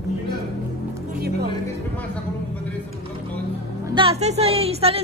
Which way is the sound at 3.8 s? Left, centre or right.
Centre.